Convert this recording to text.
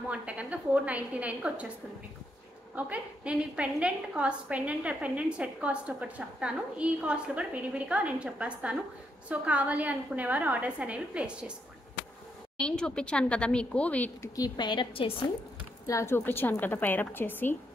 అంటే కనుక 499కి వచ్చేస్తుంది మీకు. ఓకే, నేను ఈ pendant cost, pendant set cost ఒకటి చెప్తాను. ఈ కాస్ట్లు కూడా విడివిడిగా నేను చెప్పేస్తాను. సో కావాలి అనుకునేవారు ఆర్డర్స్ అనేవి ప్లేస్ చేసుకోండి. నేను చూపించాను కదా మీకు, వీటికి పైరప్ చేసి ఇలా చూపించాను కదా పైరప్ చేసి.